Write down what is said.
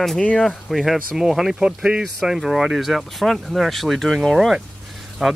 Down here we have some more honeypod peas, same variety as out the front, and they're actually doing all right.